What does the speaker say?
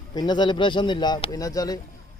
പിന്നെ സെലിബ്രേഷൻ ഒന്നുമില്ല. പിന്നെ വെച്ചാൽ.